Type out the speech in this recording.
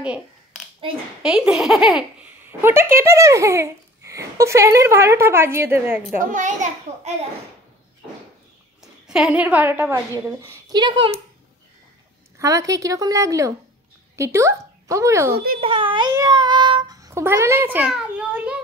এই দেখ, ওটা কেটে দেবে, ও ফ্যানের 12টা বাজিয়ে দেবে একদম। ফ্যানের 12টা বাজিয়ে দেবে। কিরকম হাওয়া খেয়ে কিরকম লাগলো টিটু? ও বুড়ো, খুব ভালো লেগেছে।